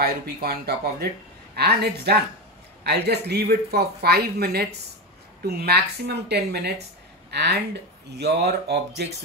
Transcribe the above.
5 rupee coin on top of it, and it's done. I'll just leave it for 5 minutes to maximum 10 minutes and your objects